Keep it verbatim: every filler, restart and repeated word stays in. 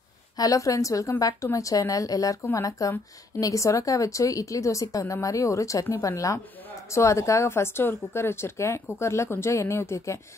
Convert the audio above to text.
Hello friends, welcome back to my channel. எல்லாருக்கும் வணக்கம். இன்றைக்கி சொரக்காய் வச்சு இட்லி தோசைக்கு தகுந்த மாதிரி ஒரு சட்னி பண்ணலாம். ஸோ அதுக்காக ஃபஸ்ட்டு ஒரு குக்கர் வச்சுருக்கேன். குக்கரில் கொஞ்சம் எண்ணெய் ஊற்றிருக்கேன்.